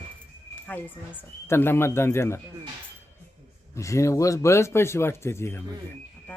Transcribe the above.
हायच माणसं. त्यांना मतदान देणार. हे उगाच बळच पैसे वाटते त्याच्यामध्ये. आता.